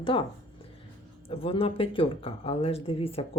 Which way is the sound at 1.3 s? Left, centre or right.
Left.